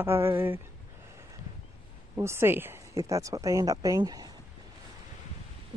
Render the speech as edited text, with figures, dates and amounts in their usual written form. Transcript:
we'll see if that's what they end up being.